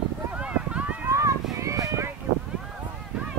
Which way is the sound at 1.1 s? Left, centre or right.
Right.